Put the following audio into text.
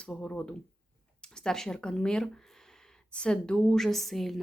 Свого роду. Старший аркан мир — це дуже сильна.